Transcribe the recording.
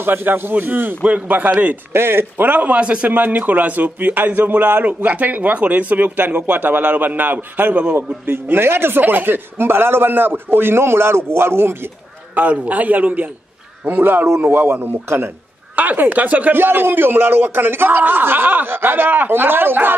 Kati kankubulire gwe bakaleeti. Olaba mwasesema Nicholas Opio ayinza omulaalo ate bakola ensobi okutandika okukwata abalaalo bannaabwe, ale baba bagudde nnyo. Naye ate sokoleke mbalaalo bannaabwe, olina omulaalo gwe walumbye. Alwa? Yalumbye. Omulaalo ono wa wano mu Kanani. Yalumbye omulaalo wa Kanani. Omulaalo.